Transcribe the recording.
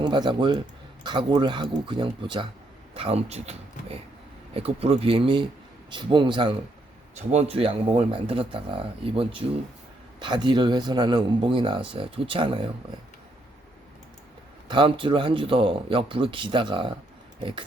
쌍바닥을 각오를 하고 그냥 보자. 다음 주도. 예. 에코프로 BM이 주봉상 저번 주 양봉을 만들었다가 이번 주 바디를 훼손하는 음봉이 나왔어요. 좋지 않아요. 예. 다음 주를 한 주 더 옆으로 기다가 예,